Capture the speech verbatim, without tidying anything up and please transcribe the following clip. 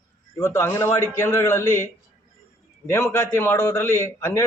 ಇವತ್ತು ಅಂಗನವಾಡಿ ಕೇಂದ್ರಗಳಲ್ಲಿ ನೇಮಕಾತಿ ಮಾಡುವುದರಲ್ಲಿ ಹನ್ನೆರಡು.